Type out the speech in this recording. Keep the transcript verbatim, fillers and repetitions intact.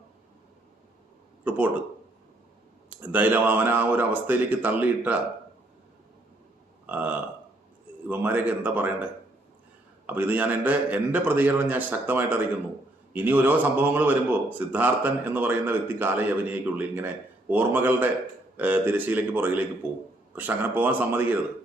Report. എന്തായാലും അവൻ ആ ഒരു അവസ്ഥയിലേക്ക് തള്ളിയിട്ട ഇവന്മാരെയൊക്കെ എന്താ പറയണ്ടേ? അപ്പോൾ ഇത് ഞാൻ എന്റെ എന്റെ പ്രതികരണം ഞാൻ ശക്തമായിട്ട് അറിയിക്കുന്നു. ഇനി ഓരോ സംഭവങ്ങൾ വരുമ്പോൾ സിദ്ധാർത്ഥൻ എന്ന് പറയുന്ന വ്യക്തി കാലയവനികയ്ക്കുള്ളിൽ ഇങ്ങനെ ഓർമ്മകളുടെ തിരശ്ശീലയ്ക്ക് പുറകിലേക്ക് പോകും. പക്ഷെ അങ്ങനെ പോകാൻ സമ്മതിക്കരുത്.